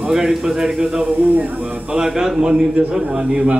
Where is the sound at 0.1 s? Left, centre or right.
Centre.